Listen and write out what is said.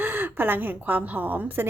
พลังแห่งความหอมเส